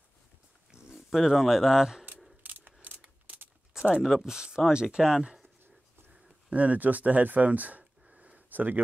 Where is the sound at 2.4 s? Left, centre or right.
Right.